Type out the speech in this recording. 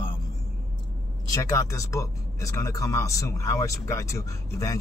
Check out this book. It's going to come out soon. How Expert Guide to